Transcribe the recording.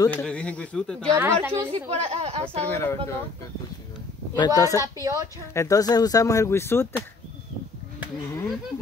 Le dicen guisute también. Yo por chus y por asador conozco. Pues entonces usamos el guisute.